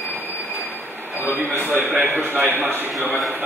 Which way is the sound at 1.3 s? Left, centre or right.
Right.